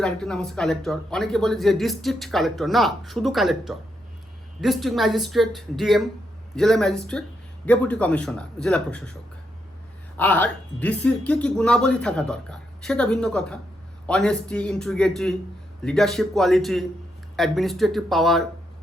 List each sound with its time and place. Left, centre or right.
0.0 s speech: centre
10.2 s speech: centre